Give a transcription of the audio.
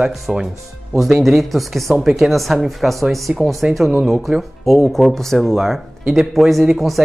axônios. Os dendritos, que são pequenas ramificações, se concentram no núcleo ou o corpo celular e depois ele consegue